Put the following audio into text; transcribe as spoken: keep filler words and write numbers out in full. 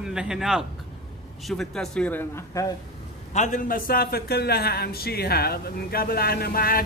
لهناك. شوف التصوير هناك، هذه المسافة كلها أمشيها من قبل أنا ما.